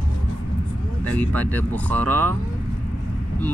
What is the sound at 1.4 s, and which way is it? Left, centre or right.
Speech, centre.